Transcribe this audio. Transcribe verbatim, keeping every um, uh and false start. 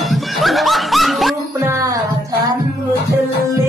รูปหน้าฉันเฉ